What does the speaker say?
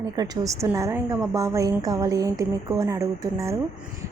ఇక్కడ చూస్తున్నారా, ఇంకా మా బావ ఏం కావాలి ఏంటి మీకు అని అడుగుతున్నారు.